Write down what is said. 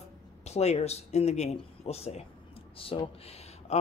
players in the game, we'll say. So.